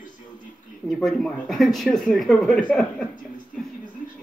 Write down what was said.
Не понимаю, честно говоря.